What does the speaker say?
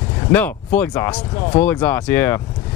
No, full exhaust. Full exhaust, yeah.